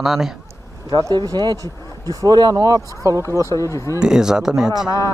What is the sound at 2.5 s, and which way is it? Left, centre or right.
Speech, right.